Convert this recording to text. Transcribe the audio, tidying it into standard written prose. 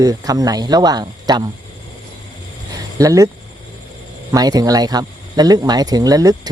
คำไหนระหว่างจำระลึก หมายถึงอะไรครับระลึกหมายถึงระลึก